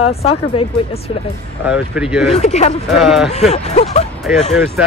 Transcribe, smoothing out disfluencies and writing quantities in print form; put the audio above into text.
Soccer banquet yesterday? It was pretty good. Like out of I guess it was.